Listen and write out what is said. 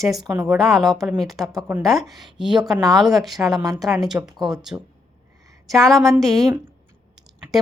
చేసుకొని కూడా ఆ లోపల మీరు తప్పకుండా ఈ యొక్క 4 అక్షరాల మంత్రాన్ని చెప్పుకోవచ్చు. చాలామంది.